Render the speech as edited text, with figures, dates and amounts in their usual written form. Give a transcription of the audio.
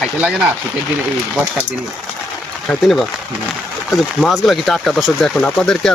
খাইতে লাগে না শীতের দিনে, এই বর্ষার দিনে। খাইতে নেবা। আচ্ছা, মাছগুলো কি টাটকা দর্শক দেখুন আপনাদেরকে।